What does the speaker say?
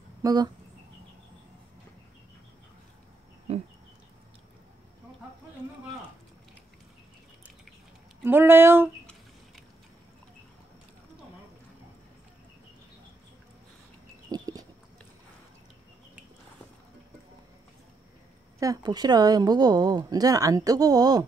먹어. 응. 몰라요? 자, 복실아, 먹어. 이제는 안 뜨거워.